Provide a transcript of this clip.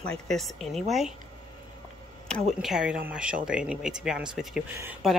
like this anyway. I wouldn't carry it on my shoulder anyway, to be honest with you. But